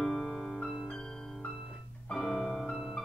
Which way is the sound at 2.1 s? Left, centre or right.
Centre.